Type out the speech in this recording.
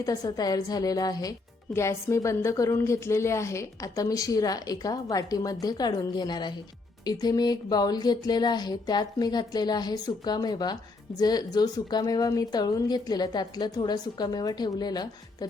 तसं तयार झालेला आहे. गॅस मी बंद करून घेतलेले आहे. आता मी शिरा एका वाटीमध्ये काढून घेणार आहे. इथे मी एक बाउल घेतलेला आहे, त्यात मी घातलेला आहे सुकामेवा. जो सुकामेवा मी तळून घेतलेला त्यातला थोडा सुकामेवा ठेवलेला, तर.